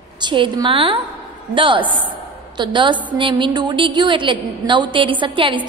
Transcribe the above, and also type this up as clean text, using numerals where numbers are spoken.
છેદમાં 10. તો 10 ને મીંડું ઉડી ગયું એટલે 9 તેરી 27.